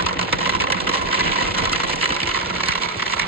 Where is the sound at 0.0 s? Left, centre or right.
Right.